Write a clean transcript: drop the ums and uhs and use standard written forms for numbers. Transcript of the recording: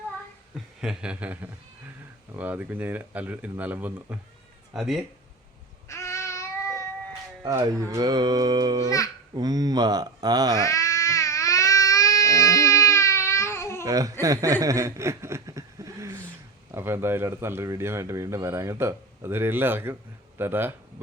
അപ്പോൾ ആദ്യ കുഞ്ഞ് ഇരുന്ന് അലമ്പുന്നു. ആദിയെ അയ്യോ ഉമ്മ ആ. അപ്പോൾ എന്തായാലും അടുത്ത നല്ലൊരു വീഡിയോ ആയിട്ട് വീണ്ടും വരാം കേട്ടോ. അതുവരെ എല്ലാവർക്കും ടാറ്റാ.